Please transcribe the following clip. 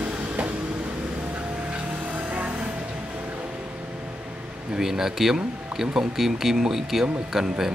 Vì là kiếm, kiếm phong kim, kim mũi kiếm, cần phải.